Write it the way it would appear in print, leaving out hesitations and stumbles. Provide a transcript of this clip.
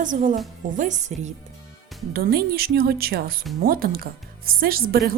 Увесь рід. До нинішнього часу мотанка все ж зберегла.